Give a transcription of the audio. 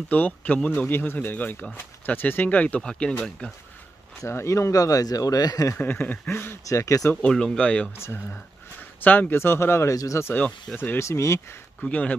또 견문록이 형성되는 거니까. 자, 제 생각이 또 바뀌는 거니까. 자, 이 농가가 이제 올해 제가 계속 올 농가예요. 자, 사장님께서 허락을 해주셨어요. 그래서 열심히 구경을 해.